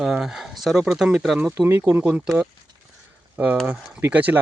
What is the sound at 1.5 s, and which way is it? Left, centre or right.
Speech, right.